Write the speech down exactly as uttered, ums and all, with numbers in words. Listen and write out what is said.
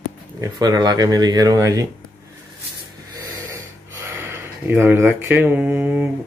Que fuera la que me dijeron allí. Y la verdad es que es un,